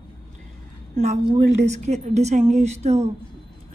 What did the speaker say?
Now we will disengage the